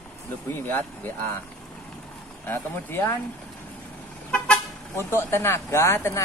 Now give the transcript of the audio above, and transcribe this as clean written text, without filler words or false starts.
Hubungi lewat WA. Nah, kemudian untuk tenaga.